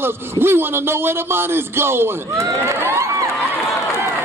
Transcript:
We want to know where the money's going.